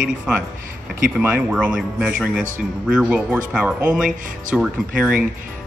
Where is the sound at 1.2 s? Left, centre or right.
Centre.